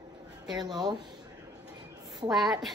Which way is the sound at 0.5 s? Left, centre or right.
Centre.